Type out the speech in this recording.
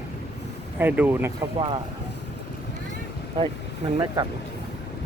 ให้ดูนะครับว่า เฮ้ยมันไม่กัด